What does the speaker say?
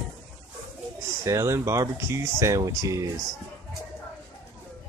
Selling barbecue sandwiches.